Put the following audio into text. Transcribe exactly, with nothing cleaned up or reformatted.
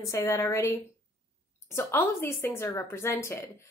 Say that already. So all of these things are represented.